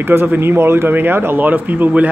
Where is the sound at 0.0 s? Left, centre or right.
Right.